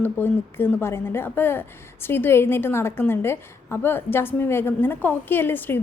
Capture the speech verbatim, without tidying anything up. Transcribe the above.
പോയി നിൽക്കുമെന്ന് പറയുന്നുണ്ട്. അപ്പോൾ ശ്രീതു എഴുന്നേറ്റ് നടക്കുന്നുണ്ട്. അപ്പോൾ ജാസ്മിൻ വേഗം, നിനക്ക് ഓക്കെ അല്ലേ ശ്രീതു?